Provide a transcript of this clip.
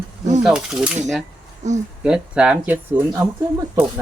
190 นี่นะ 73 70 เอามันคือมาตก